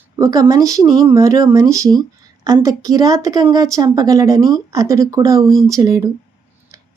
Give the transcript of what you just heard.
ఒక మనిషిని మరో మనిషి అంత కిరాతకంగా చంపగలడని అతడు కూడా ఊహించలేడు.